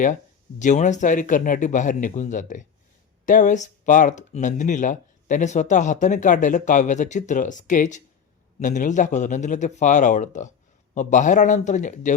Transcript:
जेवणाची तयारी करण्यासाठी बाहेर निघून जाते. त्यावेळेस पार्थ नंदिनीला त्याने स्वतः हाताने काढलेलं काव्याचं चित्र, स्केच नंदिनीला दाखवतो. नंदिनीला ते फार आवडतं. मग बाहेर आल्यानंतर.